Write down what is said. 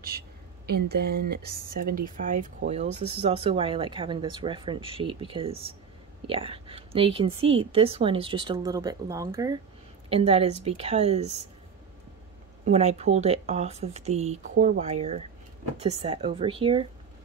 And then 75 coils. This is also why I like having this reference sheet because, yeah. Now you can see this one is just a little bit longer, and that is because when I pulled it off of the core wire to set over here,